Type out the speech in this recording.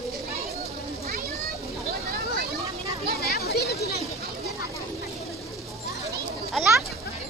Ala?